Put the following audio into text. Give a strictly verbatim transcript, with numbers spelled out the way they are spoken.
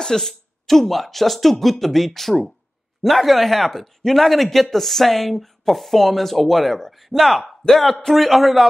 Just too much. That's too good to be true. Not gonna happen. You're not gonna get the same performance or whatever. Now, there are three hundred dollars.